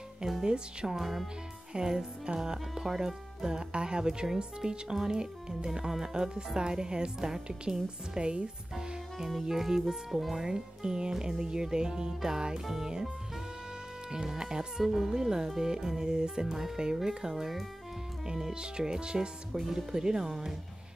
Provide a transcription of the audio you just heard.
And this charm has part of the I Have a Dream speech on it, and then on the other side it has Dr. King's face and the year he was born in and the year that he died in. And I absolutely love it, and it is in my favorite color, and it stretches for you to put it on.